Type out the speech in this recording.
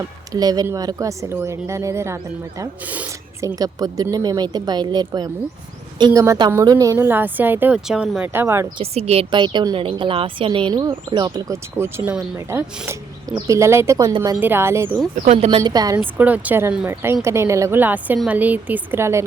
11 వరకు అసలు ఎండ అనేది రాదనమాట. సో ఇంకా పొద్దున్నే మేమైతే బయలుదేరిపోయాము. ఇంకా మా తమ్ముడు నేను లాస్య అయితే వచ్చామన్నమాట. వాడు వచ్చేసి గేట్ బయటే ఉన్నాడు. ఇంకా లాస్య నేను లోపలికి వచ్చి కూర్చున్నాం అనమాట. ఇంకా పిల్లలైతే కొంతమంది రాలేదు, కొంతమంది పేరెంట్స్ కూడా వచ్చారనమాట. ఇంకా నేను ఎలాగో లాస్యని మళ్ళీ తీసుకురాలేను.